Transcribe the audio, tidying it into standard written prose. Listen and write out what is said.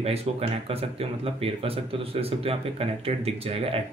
Device को connect कर सकते हो, मतलब पेयर कर सकते हो। दोस्तों देख सकते हो यहाँ पे कनेक्टेड दिख जाएगा।